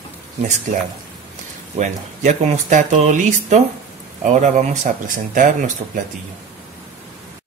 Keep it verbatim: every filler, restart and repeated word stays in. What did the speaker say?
mezclado. Bueno, ya como está todo listo, ahora vamos a presentar nuestro platillo.